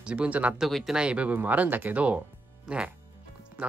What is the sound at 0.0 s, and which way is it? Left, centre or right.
Speech, centre.